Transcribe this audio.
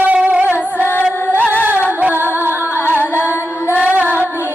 Wasallam ala Nabi.